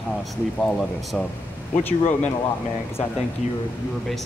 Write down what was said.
How I sleep, all of it. So what you wrote meant a lot, man, because I think you were basically.